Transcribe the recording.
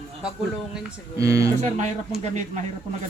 Pagulungin siguro. Pero sir, mahirap pong gamit, mahirap po.